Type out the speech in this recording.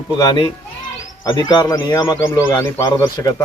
కానీ అధికారుల నియామకంలో కానీ పారదర్శకత.